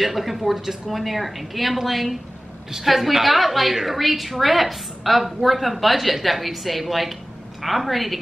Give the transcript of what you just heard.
Looking forward to just going there and gambling. Because we got like 3 trips of worth of budget that we've saved. Like, I'm ready to